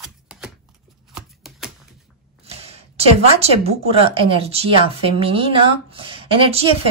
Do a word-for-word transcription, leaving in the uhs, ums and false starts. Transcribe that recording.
Ceva ce bucură energia feminină, energie feminină.